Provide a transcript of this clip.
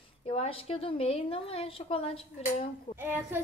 Eu acho que o do meio não é chocolate branco. É.